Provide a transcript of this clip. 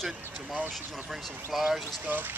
Tomorrow she's going to bring some flyers and stuff.